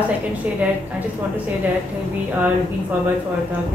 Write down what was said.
I can say that I just want to say that we are looking forward for the.